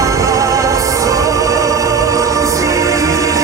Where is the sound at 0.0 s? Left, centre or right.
Right.